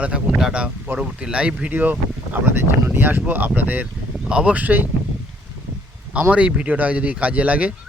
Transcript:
ভালো থাকুন, টাটা। পরবর্তী লাইভ ভিডিও আপনাদের জন্য নিয়ে আসবো। আপনাদের অবশ্যই আমার এই ভিডিওটা যদি কাজে লাগে।